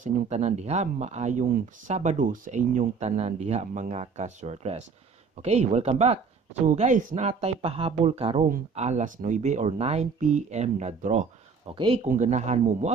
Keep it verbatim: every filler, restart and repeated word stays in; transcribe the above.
Sa inyong tanan diha, maayong Sabado sa inyong tanan diha, mga ka-Swertres. Okay, welcome back. So guys, natay pahabol karong alas nuwebe or nine p m na draw. Okay, kung ganahan mo mo.